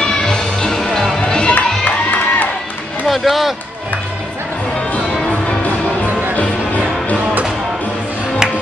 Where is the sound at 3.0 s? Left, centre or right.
Centre.